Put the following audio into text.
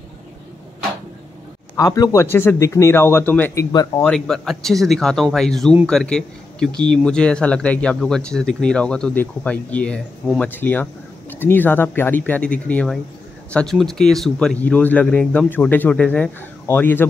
आप लोग को अच्छे से दिख नहीं रहा होगा तो मैं एक बार और एक बार अच्छे से दिखाता हूँ भाई जूम करके, क्योंकि मुझे ऐसा लग रहा है कि आप लोग को अच्छे से दिख नहीं रहा होगा। तो देखो भाई ये है वो मछलियाँ, कितनी ज़्यादा प्यारी प्यारी दिख रही है भाई। सचमुच के ये सुपर हीरोज़ लग रहे हैं, एकदम छोटे छोटे से। और ये जब